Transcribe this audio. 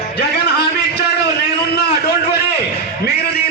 జగన్ హామీ ఇచ్చాడు, నేనున్నా, don't worry. మీరు.